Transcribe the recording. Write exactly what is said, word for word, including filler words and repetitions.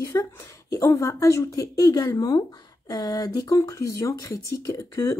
Et on va ajouter également euh, des conclusions critiques que.